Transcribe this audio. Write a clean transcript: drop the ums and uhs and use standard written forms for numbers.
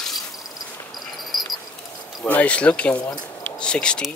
Nice looking one. 60.